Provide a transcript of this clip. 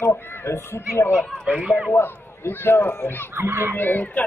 Subir la loi, eh bien, du numéro 4.